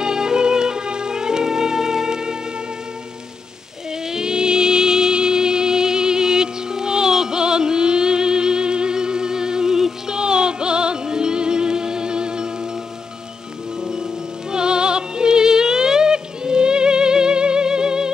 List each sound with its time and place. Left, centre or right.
0.0 s music: right
4.1 s music: right
10.1 s music: right
13.7 s music: centre